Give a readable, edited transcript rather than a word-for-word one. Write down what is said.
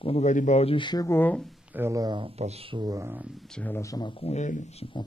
Quando o Garibaldi chegou, ela passou a se relacionar com ele, se